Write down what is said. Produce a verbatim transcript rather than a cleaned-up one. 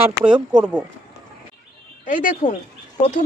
সার প্রয়োগ করব। এই দেখুন, প্রথম।